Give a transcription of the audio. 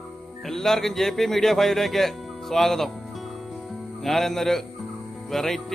എല്ലാവർക്കും JP media 5ലേക്ക് സ്വാഗതം. ഞാനിന്നൊരു variety.